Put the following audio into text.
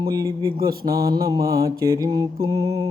స్నానమాచరింపుము.